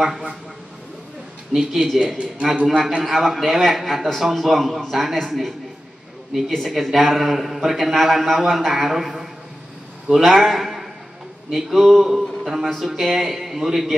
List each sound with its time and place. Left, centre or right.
0.0 s a man's voice: centre
1.5 s a man's voice: centre
2.1 s a man's voice: right
3.0 s a man's voice: centre
6.5 s a man's voice: centre